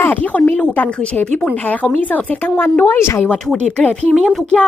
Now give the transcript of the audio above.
แต่ที่คนไม่รู้กันคือเชฟญี่ปุ่นแท้เขามีเสิร์ฟเซตกลางวันด้วย ใช้วัตถุดิบเกรดพรีเมียมทุกอย่าง